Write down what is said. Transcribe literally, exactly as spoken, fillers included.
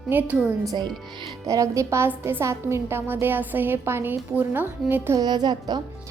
निथळून जाईल. तर अगदी पाच ते सात मिनटामध्ये असं हे पाणी पूर्ण निथळलं जातं.